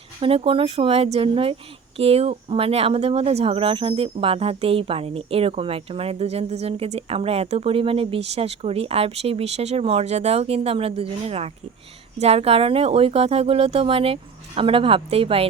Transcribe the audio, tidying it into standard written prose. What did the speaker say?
মানে কোনো সময়ের জন্যই কেউ মানে আমাদের মধ্যে ঝগড়া অশান্তি বাঁধাতেই পারেনি, এরকম একটা মানে দুজন দুজনকে যে আমরা এত পরিমাণে বিশ্বাস করি, আর সেই বিশ্বাসের মর্যাদাও কিন্তু আমরা দুজনে রাখি, যার কারণে ওই কথাগুলো তো মানে আমরা ভাবতেই পারি।